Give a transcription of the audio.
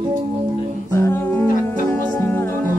(no speech)